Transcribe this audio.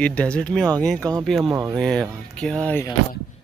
ये डेजर्ट में आ गए हैं, कहाँ पे हम आ गए हैं यार, क्या यार।